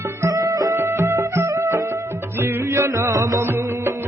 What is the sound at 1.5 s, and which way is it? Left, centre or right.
Music, right.